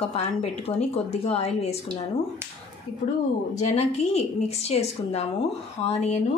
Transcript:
ఒక పాన్ పెట్టుకొని కొద్దిగా ఆయిల్ వేసుకున్నాను. ఇప్పుడు జనకి మిక్స్ చేసుకుందాము. ఆనియను.